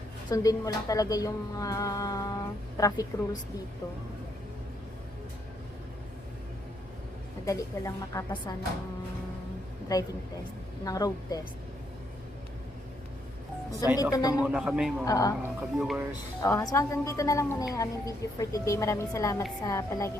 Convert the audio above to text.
Sundin mo lang talaga yung mga traffic rules dito. Madali ka lang makapasa ng driving test, ng road test. Hanggang dito Sign off na muna kami, mga ka-viewers. Oo, so hanggang dito na lang muna yung aming video for today. Maraming salamat sa palagi.